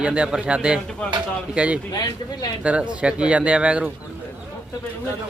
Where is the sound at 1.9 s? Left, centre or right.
Left.